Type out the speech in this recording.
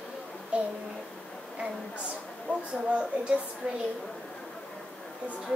In, and also, well, it just really is.